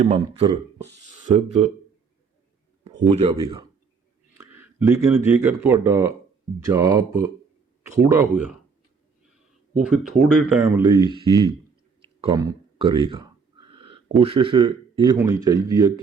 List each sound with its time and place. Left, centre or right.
0.0 s speech: right
3.1 s speech: right
4.4 s speech: centre
9.8 s speech: centre
12.0 s a sound: centre
14.2 s speech: right